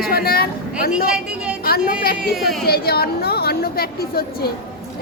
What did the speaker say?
সোনার অন্ন প্র্যাকটিস হচ্ছে, এই যে অন্ন প্র্যাকটিস হচ্ছে।